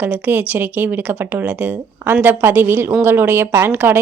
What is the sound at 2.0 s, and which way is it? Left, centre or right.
A woman's voice, right.